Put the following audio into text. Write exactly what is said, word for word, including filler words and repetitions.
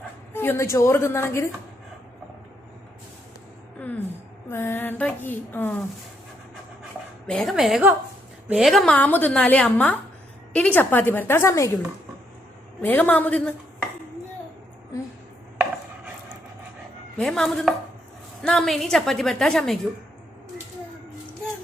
ഈ ഒന്ന് ചോറ് തിന്നണമെങ്കിൽ വേണ്ട. ഈ ആ വേഗം വേഗം വേഗം മാമു തിന്നാലേ അമ്മ ഇനി ചപ്പാത്തി പരത്താൻ സമ്മതിക്കുള്ളൂ. വേഗം മാമു തിന്ന്. ഉം. വേഗം മാമു തിന്ന്. എന്നാ അമ്മ ഇനി ചപ്പാത്തി പരത്താൻ സമ്മതിക്കൂ.